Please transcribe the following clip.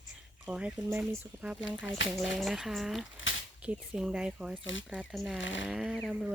ขอให้คุณแม่มีสุขภาพร่างกายแข็งแรงนะคะ คิดสิ่งใดขอให้สมปรารถนาร่ำรวย